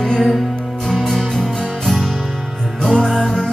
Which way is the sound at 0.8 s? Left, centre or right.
Centre.